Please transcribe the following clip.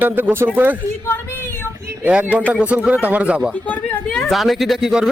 গোসল করে 1 ঘন্টা গোসল করে তারপরে যাবা। জানে কিটা কি করবে।